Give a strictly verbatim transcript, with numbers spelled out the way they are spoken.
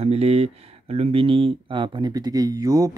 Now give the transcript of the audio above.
हामीले लुम्बिनी भन्ने बित्तिकै यो।